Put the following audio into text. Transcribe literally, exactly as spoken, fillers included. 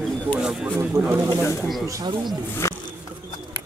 Arudi.